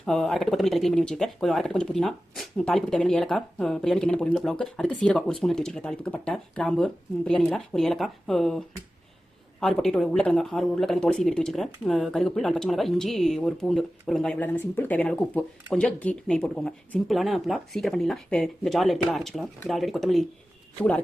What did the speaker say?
அரைக்கட்டு கொத்தமல்லி தழை க்ளீன் பண்ணி வச்சிருக்கேன். கொஞ்சம் அரைக்கட்டு கொஞ்சம் புதினா, தாளிப்புக்கு தேவையான ஏலக்காய், பிரியாணிக்கு என்னென்ன போடுவீங்களோ புலாவுக்கு அதுக்கு சீரகம் ஒரு ஸ்பூன் எடுத்து வச்சிருக்கேன். தாளிப்புக்கு பட்டை, கிராம்பு, பிரியாணி எல்லாம் ஒரு ஏலக்காய், 6 பொட்டேட்டோ உருளைக்கிழங்கு, 6 உருளைக்கிழங்கு தோல் சீவி எடுத்து வச்சிருக்கேன். கருவேப்பிலை, 4 பச்சை மிளகாய், இஞ்சி, ஒரு பூண்டு, ஒரு வெங்காயம். இவ்வளோ சிம்பிள். தேவையான அளவுக்கு உப்பு, கொஞ்சம் கீ, நெய் போட்டுக்கோங்க. சிம்பிளான புலா, சீக்கிரம் பண்ணிடலாம். இப்போ இந்த ஜாரில் எடுத்து அரைச்சிக்கலாம். இது ஆல்ரெடி கொத்தமல்லி தூள்.